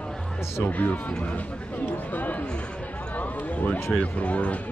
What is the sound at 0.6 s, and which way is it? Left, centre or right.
Speech, left.